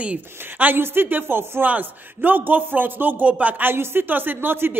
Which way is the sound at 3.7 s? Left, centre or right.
Right.